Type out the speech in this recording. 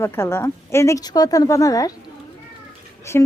Bakalım. Elindeki çikolatanı bana ver. Şimdi.